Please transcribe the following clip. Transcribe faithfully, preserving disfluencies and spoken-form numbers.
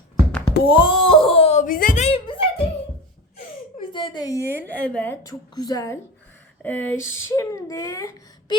Oo, bize değil, bize değil. Bize değil. Evet, çok güzel. Ee, şimdi bir